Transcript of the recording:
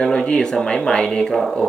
โนโลยีสมัยใหม่นี่ก็โอ้